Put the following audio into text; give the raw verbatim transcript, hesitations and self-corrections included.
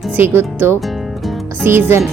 ಸಿಗುತ್ತೋ ಸೀಸನ್.